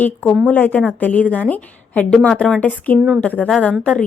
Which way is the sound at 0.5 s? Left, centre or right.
Left.